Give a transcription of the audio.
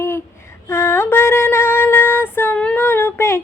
ఆభరణాల సొమ్ములు.